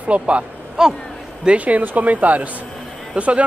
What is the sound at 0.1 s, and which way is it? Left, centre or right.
Speech, right.